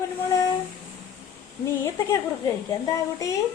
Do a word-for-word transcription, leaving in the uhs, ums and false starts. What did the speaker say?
പൊന്നുമോളെ, നീ ഏത്തക്കാ കുറുക്ക് കഴിക്കാം. എന്താ കുട്ടി?